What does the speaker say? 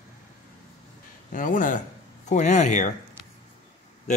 Now I want to point out here that